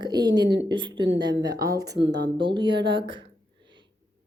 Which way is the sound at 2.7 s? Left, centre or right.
Right.